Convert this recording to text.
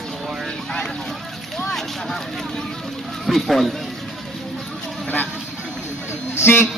Free fall. Kana. Si.